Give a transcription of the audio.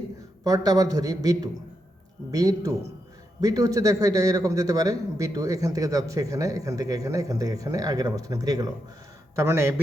পরটা আবার ধরি B2, B2, B2 হচ্ছে দেখো এটা এরকম যেতে পারে, B2 এখান থেকে যাচ্ছে এখানে, এখান থেকে এখানে, এখান থেকে এখানে, আগের অবস্থানে ফিরে গেল। তার মানে।